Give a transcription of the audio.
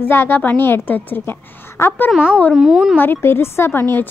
ஜிக்ஸாகாக பண்ணி எடுத்து வச்சுருக்கேன். அப்புறமா ஒரு மூணு மாதிரி பெருசாக பண்ணி வச்சு.